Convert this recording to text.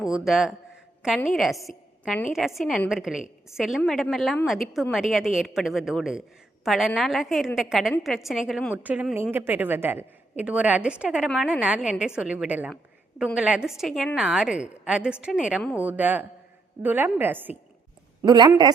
ஊதா. கன்னிராசி. கன்னிராசி நண்பர்களே, செல்லும் இடமெல்லாம் மதிப்பு மரியாதை ஏற்படுவதோடு பல நாளாக இருந்த கடன் பிரச்சனைகளும் முற்றிலும் நீங்க பெறுவதால் இது ஒரு அதிர்ஷ்டகரமான நாள் என்றே சொல்லிவிடலாம். உங்கள் அதிர்ஷ்ட எண் 6, அதிர்ஷ்ட நிறம் ஊதா. துலாம் ராசி. துலாம் ராசி.